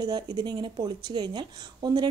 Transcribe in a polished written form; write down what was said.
ഇതിനെ ഇങ്ങനെ പൊളിച്ചു കഴിഞ്ഞാൽ ഒന്ന്.